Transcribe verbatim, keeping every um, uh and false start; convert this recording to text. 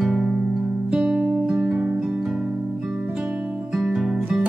(no speech)